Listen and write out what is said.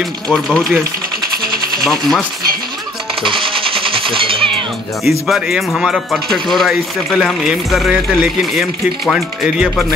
और बहुत ही मस्त। इस बार एम हमारा परफेक्ट हो रहा है। इससे पहले हम एम कर रहे थे लेकिन एम ठीक पॉइंट एरिया पर।